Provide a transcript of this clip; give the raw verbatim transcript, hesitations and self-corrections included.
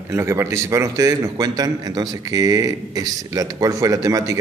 En lo que participaron ustedes nos cuentan entonces qué es la, cuál fue la temática.